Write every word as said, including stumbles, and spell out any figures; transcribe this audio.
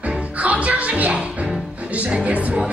Chociaż wie, że nie słodko.